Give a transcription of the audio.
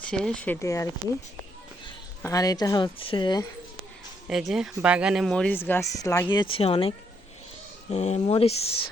সেটাই আর কি। আর এটা হচ্ছে এই যে বাগানে মরিচ গাছ লাগিয়েছে অনেক মরিচ।